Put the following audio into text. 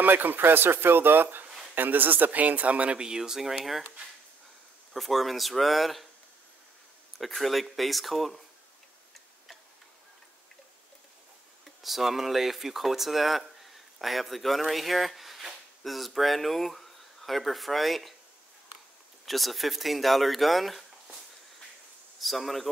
My compressor filled up, and this is the paint I'm going to be using right here. Performance Red, acrylic base coat. So I'm going to lay a few coats of that. I have the gun right here. This is brand new, Harbor Freight, just a $15 gun. So I'm going to go